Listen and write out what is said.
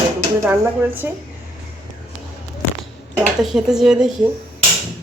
দুপুরে রান্না করেছি, রাতে খেতে যেয়ে দেখি।